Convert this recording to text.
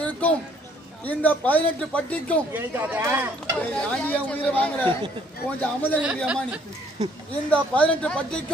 இருக்கும் இந்த 18 பட்டிக்கும் உயிரை வாங்குற கொஞ்சம் அமுதம் இல்லையாமா நீ? இந்த 18 பட்டிக்கும்.